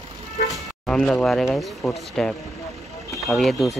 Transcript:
हम लगवा रहे हैं guys foot step. अब ये दूसरी।